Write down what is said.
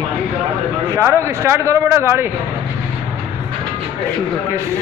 Shahrukh start करो बेटा गाड़ी।